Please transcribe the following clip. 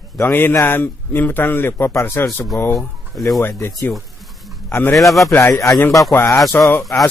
Donc yena mi mutanu le kpɔ parcelle sugbɔwo le wɔ defi o. Ame ɖe la va ƒle anyigba kɔa asɔ.